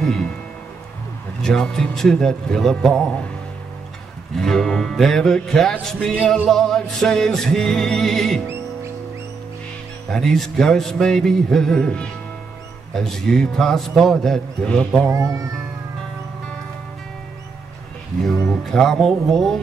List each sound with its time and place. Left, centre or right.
0.0 s speech: centre
1.4 s a man's voice: centre
4.4 s a man's voice: centre
6.2 s music: centre
10.0 s music: centre
15.0 s speech: right
18.2 s music: centre